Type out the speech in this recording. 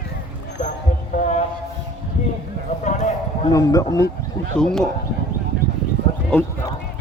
Ngam da mung sung mo.